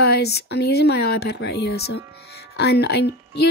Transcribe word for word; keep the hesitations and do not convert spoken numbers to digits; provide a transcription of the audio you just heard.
Guys, I'm using my iPad right here, so and I'm